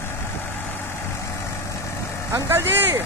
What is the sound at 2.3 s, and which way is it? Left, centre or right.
Speech, right.